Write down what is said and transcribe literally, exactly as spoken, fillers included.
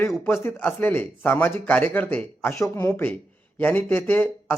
उपस्थित असलेले सामाजिक कार्यकर्ते अशोक मोपे यांनी तेथे.